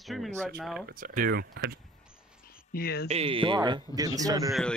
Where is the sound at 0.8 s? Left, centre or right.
Right.